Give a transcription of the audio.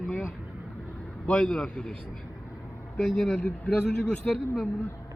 Bayılır arkadaşlar. Ben genelde biraz önce gösterdim ben bunu.